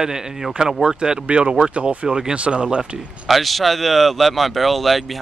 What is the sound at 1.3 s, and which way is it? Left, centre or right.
Speech, right.